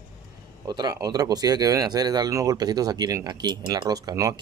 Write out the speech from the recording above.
Otra cosilla que deben hacer es darle unos golpecitos aquí en la rosca, no aquí.